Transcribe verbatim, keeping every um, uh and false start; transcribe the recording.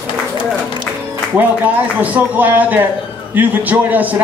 Well, guys, we're so glad that you've enjoyed us.